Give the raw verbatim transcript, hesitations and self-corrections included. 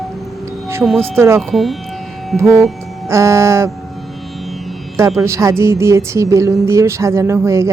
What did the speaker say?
সমস্ত রকম ভোগ তারপরে সাজিয়ে দিয়েছি, বেলুন দিয়ে সাজানো হয়ে গেছে।